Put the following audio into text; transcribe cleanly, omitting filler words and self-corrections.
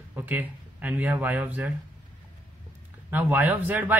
Okay, and we have y of z. Now y of z by